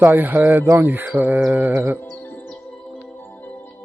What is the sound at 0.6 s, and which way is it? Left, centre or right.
Speech, right.